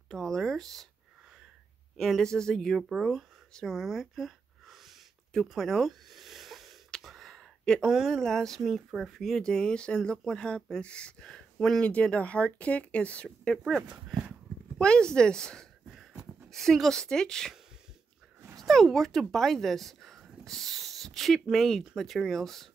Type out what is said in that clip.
And this is the Uberow Ceramic 2.0. It only lasts me for a few days, and look what happens. When you did a hard kick, it ripped. What is this? Single stitch? It's not worth to buy this. Cheap made materials.